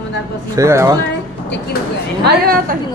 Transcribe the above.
Sí, allá va. Que aquí lo voy a dejar.